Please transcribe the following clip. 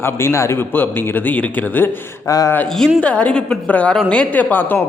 அப்படின்னு அறிவிப்பு அப்படிங்கிறது இருக்கிறது. இந்த அறிவிப்பின் பிரகாரம் நேற்றே பார்த்தோம்.